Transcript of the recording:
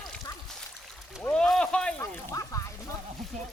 โอ้ย